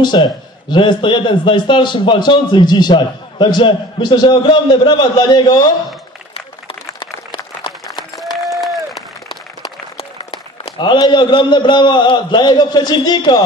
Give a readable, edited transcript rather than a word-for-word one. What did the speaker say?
Muszę, że jest to jeden z najstarszych walczących dzisiaj. Także myślę, że ogromne brawa dla niego. Ale i ogromne brawa dla jego przeciwnika.